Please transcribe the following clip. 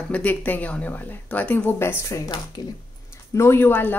में देखते हैं क्या होने वाला है। तो I think वो बेस्ट रहेगा आपके लिए। Know you are loved.